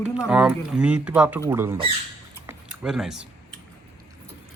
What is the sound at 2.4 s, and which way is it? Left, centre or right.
Typing, centre.